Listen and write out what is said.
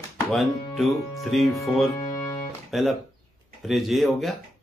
1 2 3 4, पहला फ्रेज ये हो गया।